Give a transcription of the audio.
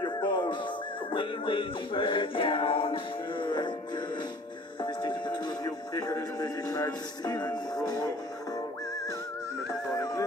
Your bones. Way, way deeper down. This the two of you bigger is making my skin crawl. Metaphorically.